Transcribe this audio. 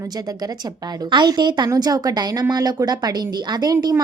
తనుజ దగ్గర చెప్పాడు. అయితే తనుజ ఒక డైనమాలో కూడా పడింది. అదేంటి?